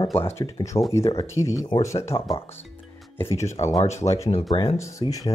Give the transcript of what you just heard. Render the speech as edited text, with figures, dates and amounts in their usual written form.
Blaster to control either a TV or set-top box. It features a large selection of brands, so you should